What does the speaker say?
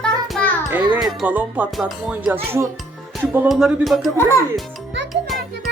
Evet, balon patlatma oynayacağız. Şu balonlara bir bakabilir miyiz? Bakın.